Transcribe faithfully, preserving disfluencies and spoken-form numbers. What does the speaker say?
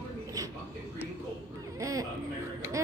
Pumpkin cream cold brew. America.